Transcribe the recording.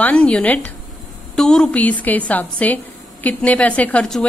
1 unit 2 rupees के हिसाब से कितने पैसे खर्च हुए?